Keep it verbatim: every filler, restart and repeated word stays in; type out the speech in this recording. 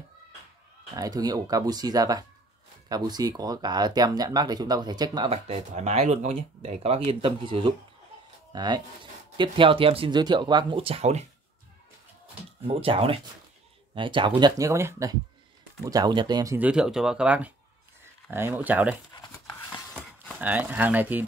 Đấy, thương hiệu của Kabushi Japan. Kabushi có cả tem nhãn mác để chúng ta có thể check mã vạch để thoải mái luôn các bác nhé, để các bác yên tâm khi sử dụng. Đấy. Tiếp theo thì em xin giới thiệu các bác mẫu chảo này. Mẫu chảo này. Đấy, chảo của Nhật nhé các bác nhé. Đây. Mẫu chảo của Nhật đây em xin giới thiệu cho các bác này. Đấy, mẫu chảo đây. Đấy, hàng này thì